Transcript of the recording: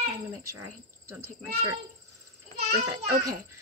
Trying to make sure I don't take my shirt with it. Okay.